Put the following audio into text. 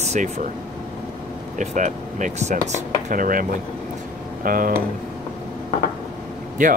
Safer, if that makes sense. Kind of rambling. Yeah,